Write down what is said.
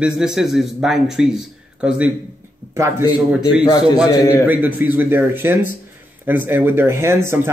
Businesses is buying trees because they practice over trees so much and they break the trees with their shins and with their hands. Sometimes.